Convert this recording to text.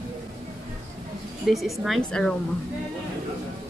This is nice aroma.